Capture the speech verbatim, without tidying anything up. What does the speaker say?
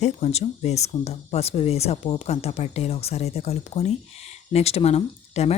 కొంచెం వేసుకుందాం. పసుపు వేసి ఆ పోపుకు అంతా పట్టేలా ఒకసారి అయితే కలుపుకొని నెక్స్ట్ మనం టమాటో.